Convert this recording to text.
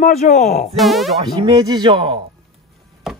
城。松山城、あ、姫路城。